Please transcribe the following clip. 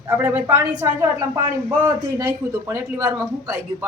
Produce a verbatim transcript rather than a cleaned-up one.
આપણે ભાઈ પાણી છાંજો એટલે પાણી બધે નાખ્યું હતું, પણ એટલી વારમાં સુકાઈ ગયું.